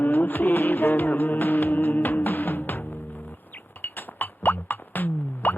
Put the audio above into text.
சீதனம்.